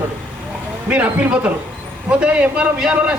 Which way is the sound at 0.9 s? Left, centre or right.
Right.